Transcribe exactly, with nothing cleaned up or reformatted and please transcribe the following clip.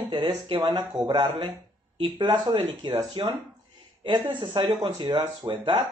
Interés que van a cobrarle y plazo de liquidación, es necesario considerar su edad.